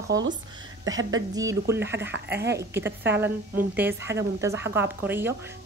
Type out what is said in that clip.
خالص. بحب ادي لكل حاجة حقها. الكتاب فعلا ممتاز، حاجة ممتازة، حاجة عبقرية.